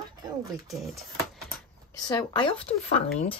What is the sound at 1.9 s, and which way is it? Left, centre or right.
Speech, centre.